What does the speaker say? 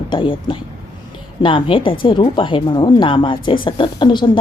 येत नाही. नाम हे त्याचे रूप आहे, म्हणून नामाचे सतत अनुसंधान.